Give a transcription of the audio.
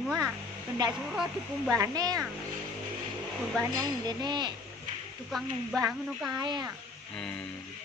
Wah, pendak suro dikumbahne ya. Kumbahne ngene tukang ngumbah ngono kae.